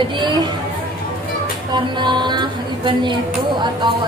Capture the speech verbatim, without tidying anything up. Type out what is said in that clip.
Jadi karena eventnya itu atau